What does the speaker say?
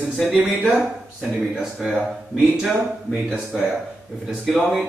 Centimeter, centimeter square, meter, meter square. If it is kilometer,